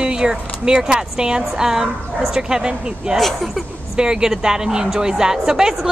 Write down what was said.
Your meerkat stance, Mr. Kevin. Yes, he's very good at that and he enjoys that. So basically,